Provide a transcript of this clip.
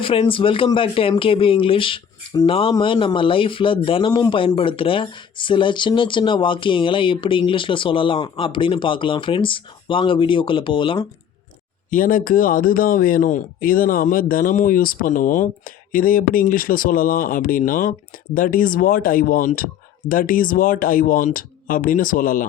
Friends, welcome back to MKB English. நாம் நம்ம லைஃப்பில் தினமும் பயன்படுத்துகிற சில சின்ன சின்ன வாக்கியங்களை எப்படி இங்கிலீஷில் சொல்லலாம் அப்படின்னு பார்க்கலாம் ஃப்ரெண்ட்ஸ். வாங்க, வீடியோக்குள்ளே போகலாம். எனக்கு அதுதான் வேணும். இதை நாம் தினமும் யூஸ் பண்ணுவோம். இதை எப்படி இங்கிலீஷில் சொல்லலாம் அப்படின்னா, "That is what I want. That is what I want" அப்படின்னு சொல்லலாம்.